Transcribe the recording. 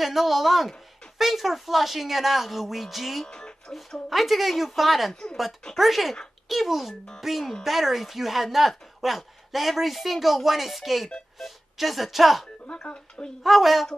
All along. Thanks for flushing it out, Luigi. I think you fought him, but Persia, it would been better if you had not. Well, let every single one escape. Just a chuh. Oh well.